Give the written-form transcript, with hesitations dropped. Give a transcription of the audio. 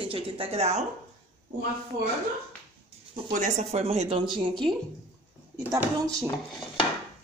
180 graus, uma forma, vou pôr nessa forma redondinha aqui e tá prontinho.